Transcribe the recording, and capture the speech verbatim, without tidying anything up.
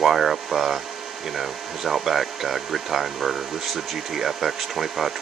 Wire up, uh, you know, his Outback uh, grid tie inverter. This is the G T F X twenty-five.